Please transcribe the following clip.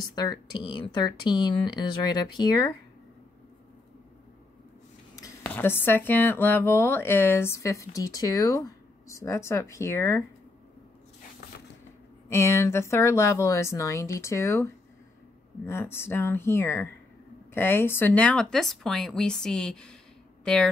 13. 13 is right up here. The second level is 52, so that's up here. And the third level is 92, and that's down here. Okay, so now at this point we see their